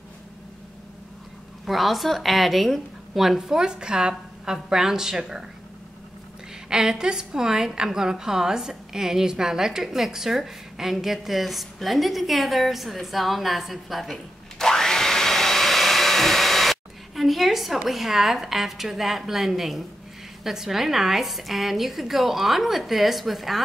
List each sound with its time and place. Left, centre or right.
1.7 s a woman's voice: centre
6.7 s a woman's voice: centre